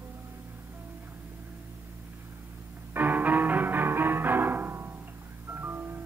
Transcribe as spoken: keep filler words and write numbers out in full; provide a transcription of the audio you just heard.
(no speech)